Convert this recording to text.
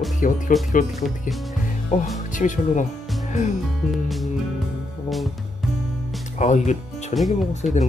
어떻게, 어떻게, 어떻게, 어떻게, 어떻게. 침이 절로 나와. 아, 이거 저녁에 먹었어야 되는.